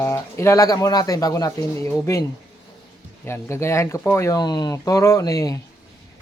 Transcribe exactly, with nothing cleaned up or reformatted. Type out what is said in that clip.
Uh, ilalaga muna natin bago natin i-oven. Yan, gagayahin ko po yung turo ni.